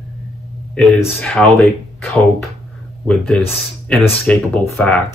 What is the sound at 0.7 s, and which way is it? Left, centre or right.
Speech, centre.